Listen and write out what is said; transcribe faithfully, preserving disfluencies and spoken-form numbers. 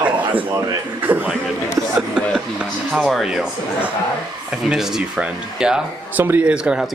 I love it. Oh my goodness. I'm wet, you know. How are you? I've missed you, friend. Yeah? Somebody is gonna have to.